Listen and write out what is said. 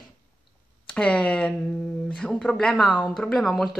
Un problema molto